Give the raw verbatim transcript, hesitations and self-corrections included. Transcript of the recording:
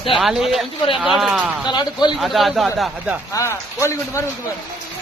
மாலி. கொஞ்சம் பாரு, அந்த ஆடு. இந்த ஆடு கோழி குண்டு அதான் அதான் அதான் அதான். ஆ, கோழி குண்டு மாதிரி இருக்கு பாரு.